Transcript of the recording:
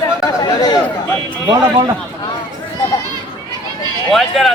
বলটা বলটা।